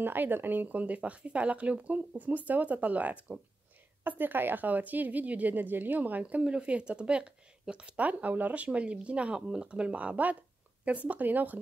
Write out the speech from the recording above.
أيضا انني نكون ضيفه خفيفة على قلوبكم وفي مستوى تطلعاتكم. أصدقائي اخواتي، الفيديو ديالنا ديال اليوم غنكملوا فيه تطبيق القفطان او الرشمه اللي بديناها من قبل مع بعض. كان سبق لينا.